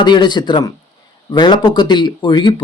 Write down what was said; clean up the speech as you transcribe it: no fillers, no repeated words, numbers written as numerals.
നദിയുടെ ചിത്രം വെള്ളപ്പൊക്കത്തിൽ ഒഴുകിപ്പോയി.